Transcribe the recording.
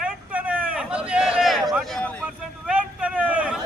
వెంటనే, 42% వెంటనే.